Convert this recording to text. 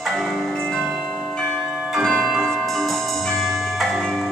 (no speech)